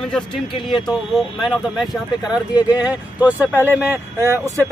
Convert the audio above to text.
Team के लिए, तो वो man of the match यहाँ पे करार दिए गए हैं। तो उससे पहले।